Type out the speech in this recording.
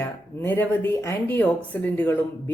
നിരവധി ആന്റി ഓക്സിഡന്റുകളും.